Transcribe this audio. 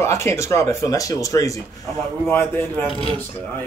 I can't describe that feeling. That shit was crazy. I'm like, we're gonna have to end it after this.